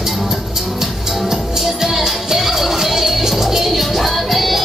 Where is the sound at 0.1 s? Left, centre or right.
Centre.